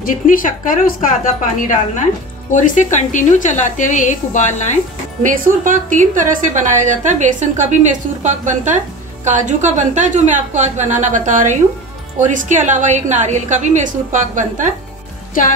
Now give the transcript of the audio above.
जितनी शक्कर है उसका आधा पानी डालना है और इसे कंटिन्यू चलाते हुए एक उबाल लाएं। मैसूर पाक तीन तरह से बनाया जाता है। बेसन का भी मैसूर पाक बनता है, काजू का बनता है जो मैं आपको आज बनाना बता रही हूँ, और इसके अलावा एक नारियल का भी मैसूर पाक बनता है।